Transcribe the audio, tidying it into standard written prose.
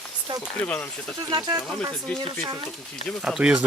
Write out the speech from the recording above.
Pokrywa nam się ta To znaczy, mamy te kompasu nie ruszamy? 250 stopni, czyli idziemy w A tu jest.